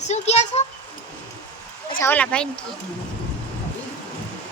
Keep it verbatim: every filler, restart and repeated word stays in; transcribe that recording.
શું કહો છો? અચ્છા, ઓલા ભાઈને કહે.